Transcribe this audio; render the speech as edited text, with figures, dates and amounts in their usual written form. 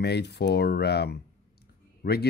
Made for regular.